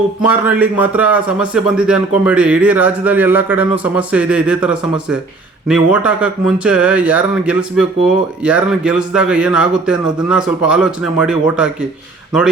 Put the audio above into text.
ಉಪ್ಮಾರ್ನಹಳ್ಳಿಗೆ ಮಾತ್ರ ಸಮಸ್ಯೆ ಬಂದಿದೆ ಅನ್ಕೊಂಬೇಡಿ, ಇಡೀ ರಾಜ್ಯದಲ್ಲಿ ಎಲ್ಲ ಕಡೆನೂ ಸಮಸ್ಯೆ ಇದೆ, ಇದೇ ಥರ ಸಮಸ್ಯೆ. ನೀವು ಓಟ್ ಹಾಕಕ್ಕೆ ಮುಂಚೆ ಯಾರನ್ನ ಗೆಲ್ಲಿಸ್ಬೇಕು, ಯಾರನ್ನ ಗೆಲ್ಲಿಸಿದಾಗ ಏನಾಗುತ್ತೆ ಅನ್ನೋದನ್ನ ಸ್ವಲ್ಪ ಆಲೋಚನೆ ಮಾಡಿ ಓಟ್ ಹಾಕಿ ನೋಡಿ.